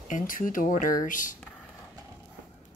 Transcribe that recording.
and two daughters.